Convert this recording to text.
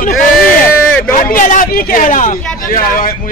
Hey, don't be a laugh, you can't laugh. Yeah, right.